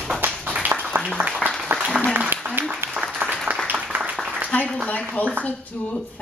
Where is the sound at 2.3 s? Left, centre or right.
Right.